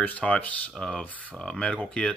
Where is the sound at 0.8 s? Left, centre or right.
Left.